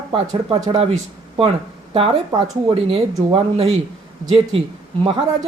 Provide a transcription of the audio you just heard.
પાછળ પાછળ આવીશ, પણ તારે પાછું વળીને જોવાનું નહીં, જેથી મહારાજા.